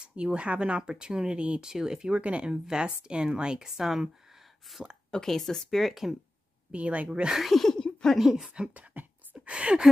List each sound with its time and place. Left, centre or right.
0.0 s speech: right
1.7 s a woman's voice: centre
6.7 s speech: right
7.3 s speech: centre
8.2 s a woman's voice: centre
8.7 s beatboxing: right
9.5 s speech: centre